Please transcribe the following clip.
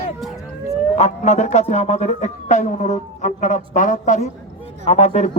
আপনাদের কাছে আমাদের একটাই অনুরোধ, আপনারা 12 তারিখ আমাদের।